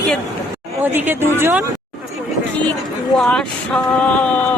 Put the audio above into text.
ওদিকে দুজন। কি কুয়াশা।